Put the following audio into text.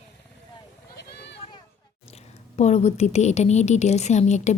পরবর্তীতে এটা নিয়ে ডিটেলসে আমি একটা